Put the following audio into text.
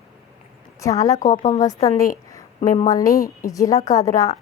చాలా కోపం వస్తుంది. మిమ్మల్ని ఇలా కాదురా.